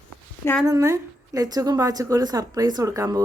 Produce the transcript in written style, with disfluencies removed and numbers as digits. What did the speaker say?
ഞാനിന്ന് ലച്ചുക്കും പാച്ചുക്കും ഒരു സർപ്രൈസ് കൊടുക്കാൻ പോകും.